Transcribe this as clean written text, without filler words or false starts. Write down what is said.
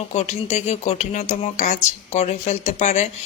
কঠিন থেকে কঠিনতম কাজ করে ফেলতে পারে।